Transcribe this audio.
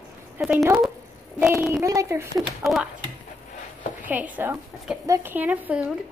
Because I know they really like their food a lot. Okay, so let's get the can of food.